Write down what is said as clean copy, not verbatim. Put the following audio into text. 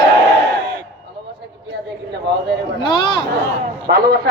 ভালোবাসা কি টিয়া দিয়ে কিনলে পাওয়া যায় রে? না। ভালোবাসা।